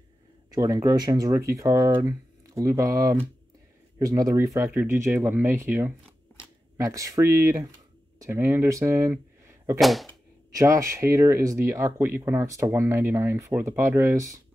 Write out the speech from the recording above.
Jordan Groshans rookie card. Lou Bob. Here's another refractor, DJ LeMahieu. Max Fried. Tim Anderson. Okay, Josh Hader is the Aqua Equinox to 199 for the Padres.